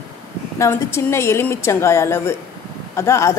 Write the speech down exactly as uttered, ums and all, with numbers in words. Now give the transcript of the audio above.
நான் வந்து சின்ன எலுமிச்சங்காய் அளவு, அதான் அதை.